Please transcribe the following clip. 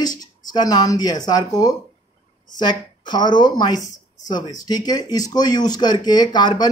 इसका नाम दिया है सैकारोमाइसिस, ठीक है। इसको यूज करके कार्बन।